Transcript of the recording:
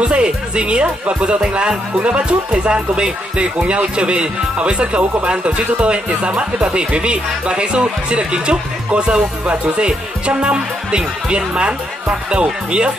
Chú rể Duy Nghĩa và cô dâu Thanh Lan cũng đã mất chút thời gian của mình để cùng nhau trở về với sân khấu của ban tổ chức chúng tôi để ra mắt với toàn thể quý vị. Và Khánh Su xin được kính chúc cô dâu và chú rể trăm năm tình viên mãn, bạc đầu nghĩa.